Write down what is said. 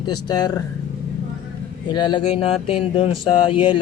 Tester, ilalagay natin dun sa yellow.